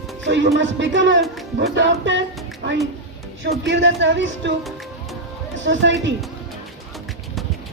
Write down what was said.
So you must become a good doctor and should give the service to society.